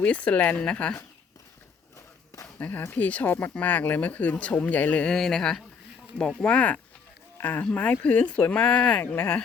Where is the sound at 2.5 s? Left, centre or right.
Left.